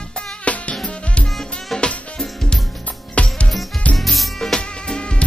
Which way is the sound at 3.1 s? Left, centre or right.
Left.